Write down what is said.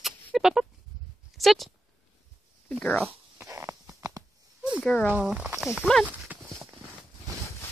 Up, up, up. Sit. Good girl. Good girl. Okay, come on.